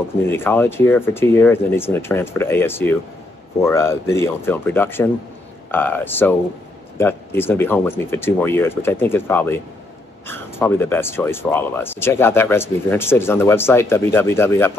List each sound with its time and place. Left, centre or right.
0.3 s speech: centre